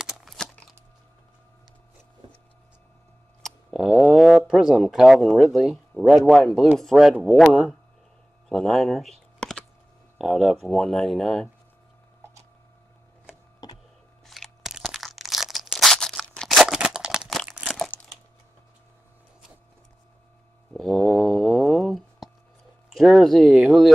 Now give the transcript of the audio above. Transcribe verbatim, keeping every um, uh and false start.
Uh, Prism, Calvin Ridley. Red, white, and blue, Fred Warner for the Niners. Out of one ninety-nine. Uh, jersey, Julio.